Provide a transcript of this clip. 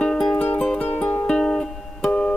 (no speech)